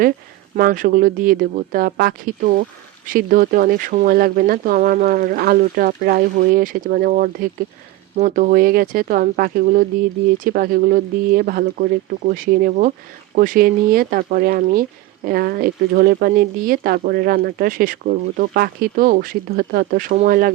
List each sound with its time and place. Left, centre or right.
0.5 s speech: right